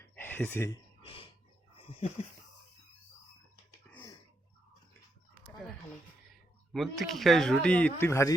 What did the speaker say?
এই যে। মধ্যে কি খাইস? রুটি তুই ভাজি।